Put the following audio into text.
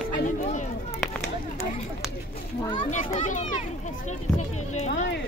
Ne kocaman da bir hasret.